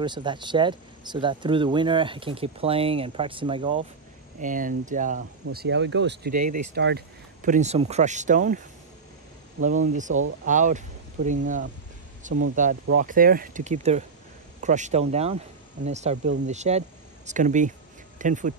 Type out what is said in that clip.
Of that shed, so that through the winter I can keep playing and practicing my golf, and we'll see how it goes. Today they start putting some crushed stone, leveling this all out, putting some of that rock there to keep the crushed stone down, and then start building the shed. It's going to be 10 foot.